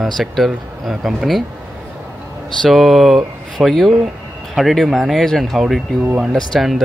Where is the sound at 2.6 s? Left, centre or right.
Centre.